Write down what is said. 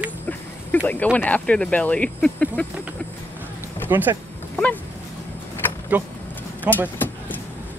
He's like going after the belly. Go inside. Come on. Go. Come on, bud.